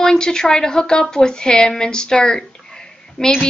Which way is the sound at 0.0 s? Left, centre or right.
Centre.